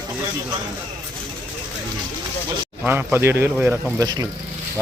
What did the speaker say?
17,000 పోయే రకం బెస్ట్లు.